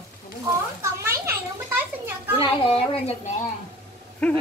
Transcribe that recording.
Ủa, còn mấy ngày nữa mới tới sinh nhật con. Bữa nay nè, bữa nay nhật nè.